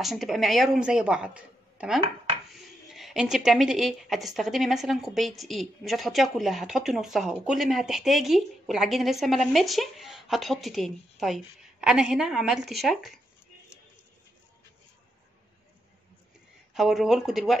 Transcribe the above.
عشان تبقى معيارهم زي بعض. تمام. انت بتعملي إيه؟ هتستخدمي مثلا كوباية دقيق، مش هتحطيها كلها، هتحطي نصها، وكل ما هتحتاجي والعجينه لسه ما لمتش هتحطي تاني. طيب أنا هنا عملت شكل هوريهولكوا دلوقتي.